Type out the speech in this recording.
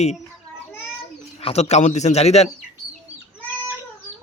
হাতত কামড় দিছেন, ঝাড়ি দেন।